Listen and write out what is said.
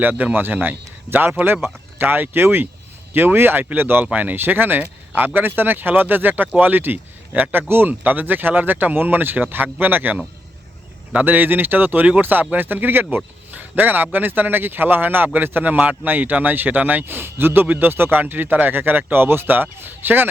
প্লেয়ারদের মাঝে নাই, যার ফলে কেউই আইপিএলে দল পায়নি। সেখানে আফগানিস্তানের খেলোয়াড়দের যে একটা কোয়ালিটি, একটা গুণ, তাদের যে খেলার যে একটা মন মানসিকতা থাকবে না কেন? তাদের এই জিনিসটা তো তৈরি করছে আফগানিস্তান ক্রিকেট বোর্ড। দেখেন, আফগানিস্তানে নাকি খেলা হয় না, আফগানিস্তানের মাঠ নাই, এটা নাই, সেটা নাই, যুদ্ধ বিধ্বস্ত কান্ট্রি, তারা এক একার একটা অবস্থা। সেখানে।